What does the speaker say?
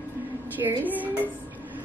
Cheers. Cheers.